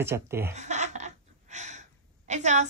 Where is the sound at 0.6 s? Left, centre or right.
Centre.